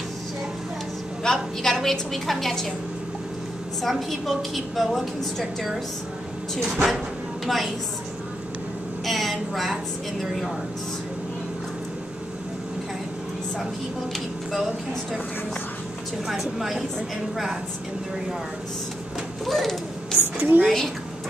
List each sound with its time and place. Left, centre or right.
1.2 s a woman's voice: centre
3.9 s a woman's voice: centre
6.6 s a woman's voice: centre
9.0 s vehicle: centre
14.1 s speech: centre
16.3 s a woman's voice: centre
19.4 s a sound: centre
20.3 s a woman's voice: right
20.6 s a woman's voice: centre